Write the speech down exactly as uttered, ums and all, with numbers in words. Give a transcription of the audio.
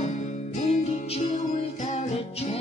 Windy chill without a chance.